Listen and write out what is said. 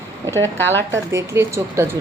এটার কালারটা দেখলে চোখটা জুড়ে।